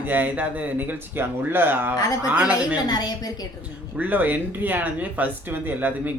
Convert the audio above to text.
ஏதாவது நிகழ்ச்சிக்கு அங்கே உள்ள அதை பத்தி லைவ்ல நிறைய பேர் கேட்டிருந்தீங்க. உள்ள என்ட்ரி ஆனதுமே ஃபர்ஸ்ட் வந்து எல்லாத்துக்குமே.